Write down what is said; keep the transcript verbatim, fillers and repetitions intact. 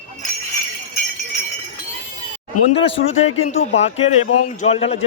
মন্দিরের শুরু থেকে কিন্তু বাঁকের এবং জল ঢালার যে।